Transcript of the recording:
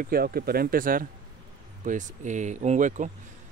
Cuidado que para empezar, pues un hueco.